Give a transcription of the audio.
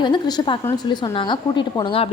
வந்து கிறிஷை பார்க்கணும்னு சொல்லி சொன்னாங்க, கூட்டிகிட்டு போனுங்க.